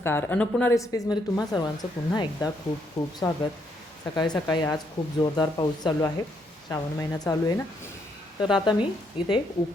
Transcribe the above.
नमस्कार, अन्नपूर्णा रेसिपीजमध्ये तुम्हा सर्वांचं पुन्हा एकदा खूप खूप स्वागत. सकाळी सकाळी आज खूप जोरदार पाऊस चालू आहे, श्रावण महिना चालू आहे ना. तर आता मी इथे.